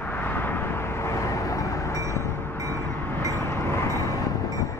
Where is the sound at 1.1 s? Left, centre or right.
Left.